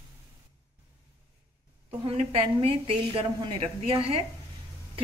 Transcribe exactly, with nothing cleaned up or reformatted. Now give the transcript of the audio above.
तो हमने पैन में तेल गर्म होने रख दिया है।